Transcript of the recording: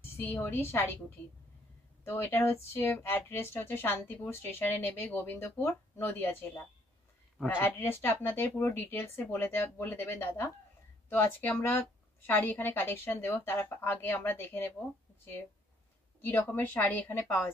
শ্রীহরি শাড়ি কুঠি। তো এটার হচ্ছে অ্যাড্রেসটা হচ্ছে শান্তিপুর স্টেশনে নেবে, গোবিন্দপুর, নদিয়া জেলা। অ্যাড্রেসটা আপনাদের পুরো ডিটেলসে বলে দেবেন দাদা। তো আজকে আমরা শাড়ি এখানে কালেকশন দেবো, তার আগে আমরা দেখে নেব যে কি রকমের শাড়ি এখানে পাওয়া।